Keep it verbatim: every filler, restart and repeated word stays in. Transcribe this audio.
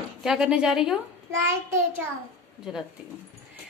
क्या करने जा रही हो? लाइट जाओ। जलाती हूँ।